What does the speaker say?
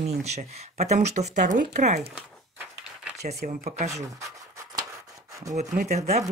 Меньше, потому что второй край, сейчас я вам покажу, вот мы тогда